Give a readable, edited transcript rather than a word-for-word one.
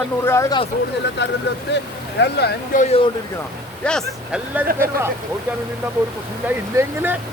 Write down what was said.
കണ്ണൂരുകാർ, കാസർഗോഡ് ജില്ലക്കാരെല്ലാം എത്തി എല്ലാം enjoy ചെയ്തുകൊണ്ടിരിക്കുന്നതാണ്. Yes, എല്ലാവരും വരുക. ഓടിക്കാനും നിന്നപ്പോൾ ഒരു പ്രശ്നമില്ല. ഇല്ലെങ്കിൽ.